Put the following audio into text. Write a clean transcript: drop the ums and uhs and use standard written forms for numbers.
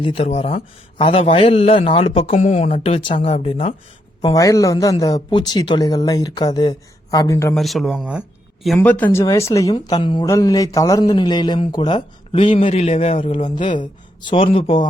எழுதி தருவாராம். அதை வயலில் 4 பக்கமும் நட்டு வச்சாங்க அப்படின்னா இப்போ வயலில் வந்து அந்த பூச்சி தொல்லைகள்லாம் இருக்காது அப்படின்ற மாதிரி சொல்லுவாங்க. 85 வயசுலையும் தன் உடல்நிலை தளர்ந்த நிலையிலும் கூட லூயி மேரி லேவே அவர்கள் வந்து சோர்ந்து போகாம.